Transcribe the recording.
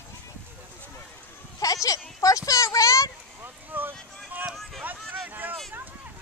Catch it. First to it, Red.